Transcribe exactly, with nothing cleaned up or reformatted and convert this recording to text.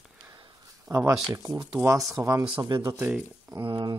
A właśnie, Courtois schowamy sobie do tej um,